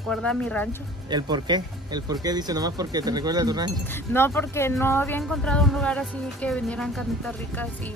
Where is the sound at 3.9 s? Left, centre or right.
Centre.